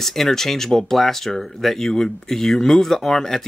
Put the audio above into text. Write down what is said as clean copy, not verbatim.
This interchangeable blaster that you remove the arm at the